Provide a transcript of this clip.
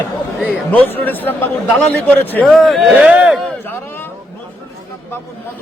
নজরুল ইসলাম বাবুর দালালি করেছে, যারা নজরুল ইসলাম বাবুর।